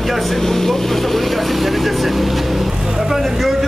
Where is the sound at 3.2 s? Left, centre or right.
Centre.